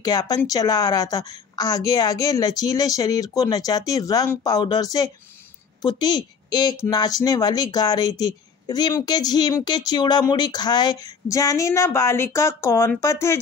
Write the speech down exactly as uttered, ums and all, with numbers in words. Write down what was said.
विज्ञापन चला आ रहा था। आगे आगे लचीले शरीर को नचाती रंग पाउडर से पुती एक नाचने वाली गा रही थी, रिम के झीम के चिवड़ा मुड़ी खाए, जानी ना बालिका कौन पथे।